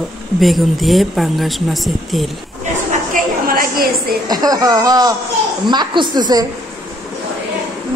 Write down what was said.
বেগুন দিয়ে পাঙ্গাস মাছের তেল। মা খুঁজতেছে।